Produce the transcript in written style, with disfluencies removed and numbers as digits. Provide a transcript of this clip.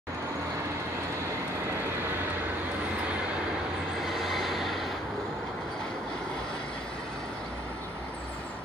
(no speech)